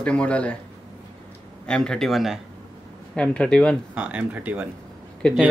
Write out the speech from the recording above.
Model है, M31 है। M31? हाँ, M31। कितने?